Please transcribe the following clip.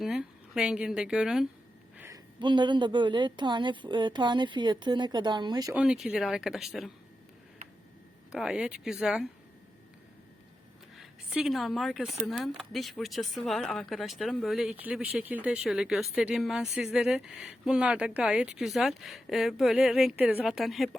Rengini de görün. Bunların da böyle tane fiyatı ne kadarmış? 12 lira arkadaşlarım. Gayet güzel. Signal markasının diş fırçası var arkadaşlarım. Böyle ikili bir şekilde şöyle göstereyim ben sizlere. Bunlar da gayet güzel. Böyle renkleri zaten hep